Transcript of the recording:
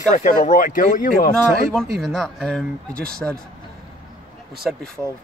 Have a right go at you half time. No, it wasn't even that. He just said, we said before.